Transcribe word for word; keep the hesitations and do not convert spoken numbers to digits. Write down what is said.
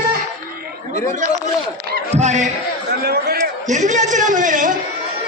మరి ఎందుకు లేస్తున్నాము మీరు?